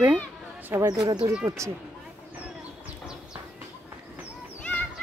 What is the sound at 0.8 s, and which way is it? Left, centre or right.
Speech, right.